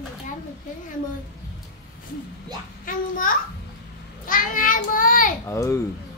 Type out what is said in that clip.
18, 19, 20. 21. Con 20. Ừ.